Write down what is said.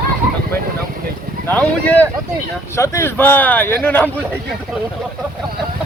નામ છે સતીશભાઈ, એનું નામ ભૂલાઈ ગયું.